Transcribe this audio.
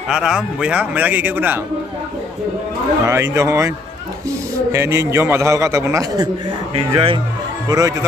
ᱟᱨ ᱟᱢ ᱵᱚᱭᱦᱟ, ᱢᱚᱡᱟ ᱜᱮ ᱟᱹᱭᱠᱟᱹᱜ ᱠᱟᱱᱟ? ᱟᱨ ᱤᱧ ᱫᱚ ᱦᱚᱸᱜᱼᱚᱭ ᱦᱮᱸ ᱱᱤᱭᱟᱹᱧ ᱡᱚᱢ ᱟᱫᱷᱟᱣ ᱟᱠᱟᱫ ᱛᱟᱵᱚᱱᱟ᱾ ᱤᱱᱡᱚᱭ ᱯᱩᱨᱟᱹ ᱡᱚᱛᱚ᱾